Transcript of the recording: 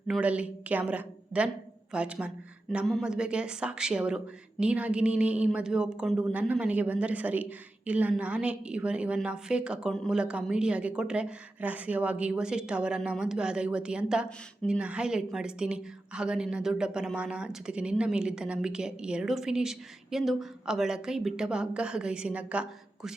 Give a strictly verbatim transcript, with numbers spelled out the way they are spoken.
ನೋಡಲ್ಲಿ camera, then watchman. ನಮ್ಮ ಮದುವೆಗೆ ಸಾಕ್ಷಿ ಅವರು. ನೀನಾಗಿ ನೀನೇ ಈ ಮದುವೆ ಒಪ್ಕೊಂಡು ನನ್ನ ಮನೆಗೆ ಬಂದರೆ ಸರಿ, ಇಲ್ಲ ನಾನೇ ಇವ ಇವನ್ನ ಫೇಕ್ ಅಕೌಂಟ್ ಮೂಲಕ ಮೀಡಿಯಾಗೆ ಕೊಟ್ಟರೆ ರಹಸ್ಯವಾಗಿ ವಸಿಷ್ಠ ಅವರನ್ನು ಮದುವೆ ಆದ ಯುವತಿ ಅಂತ ನಿನ್ನ ಹೈಲೈಟ್ ಮಾಡಿಸ್ತೀನಿ. ಆಗ ನಿನ್ನ ದೊಡ್ಡಪ್ಪನ ಮಾನ ಜೊತೆಗೆ ನಿನ್ನ ಮೇಲಿದ್ದ ನಂಬಿಕೆ ಎರಡೂ ಫಿನಿಶ್ ಎಂದು ಅವಳ ಕೈ ಬಿಟ್ಟವ ಗಹಗಹಿಸಿ ನಕ್ಕ. ಕುಸಿ.